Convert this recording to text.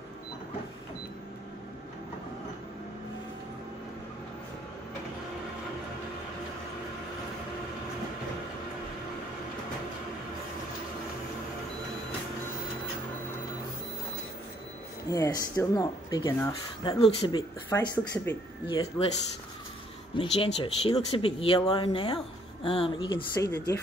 Yeah, still not big enough. That looks a bit, the face looks a bit, yeah, less magenta. She looks a bit yellow now. You can see the difference.